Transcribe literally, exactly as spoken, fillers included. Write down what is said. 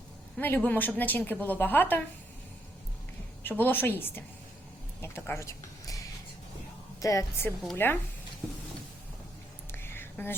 Ми любимо, щоб начинки було багато, щоб було що їсти, як то кажуть. Так, цибуля. У нас.